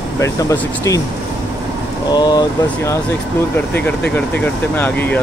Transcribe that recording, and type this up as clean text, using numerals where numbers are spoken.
Belt number 16। और बस यहाँ से एक्सप्लोर करते करते करते करते मैं आगे गया।